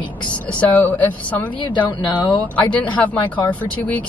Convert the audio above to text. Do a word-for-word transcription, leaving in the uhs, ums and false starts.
Weeks. So if some of you don't know, I didn't have my car for two weeks.